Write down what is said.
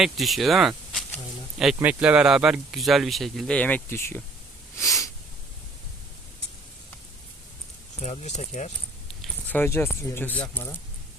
Yemek düşüyor değil mi? Aynen. Ekmekle beraber güzel bir şekilde yemek düşüyor. Soyabilirsek eğer. Soyacağız, soyacağız. Yerimizi yakmadan.